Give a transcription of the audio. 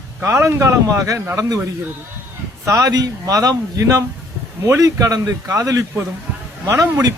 காலங்காலமாக நடந்து வருகிறது. சாதி, மதம், இனம், மொழி கடந்து காதலிப்பதும் மனம்.